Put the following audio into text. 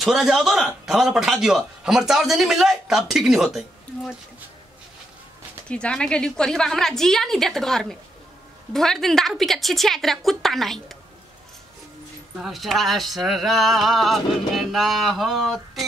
छोरा जाओ दो ना तो हमारा पठा दियो, हमर चावल जे नहीं मिल रहा तो अब ठीक नहीं होते। की जाने गेली कोरिबा हमरा जिया नहीं देत घर में, भर दिन दारू पी के छिछियात रहे कुत्ता नहीं। नशा शराब में ना होती।